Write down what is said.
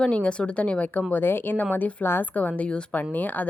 நீங்கள் சுடு தண்ணி வைக்கும்போதே இந்த மாதிரி ஃப்ளாஸ்க்கை வந்து யூஸ் பண்ணி அதை